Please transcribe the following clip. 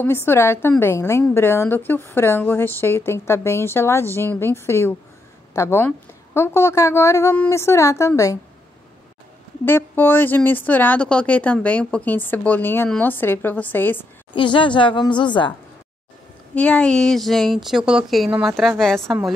Vou misturar também, lembrando que o frango, o recheio tem que estar bem geladinho, bem frio, tá bom? Vamos colocar agora e vamos misturar também. Depois de misturado, coloquei também um pouquinho de cebolinha, não mostrei pra vocês, e já já vamos usar. E aí, gente, eu coloquei numa travessa molho.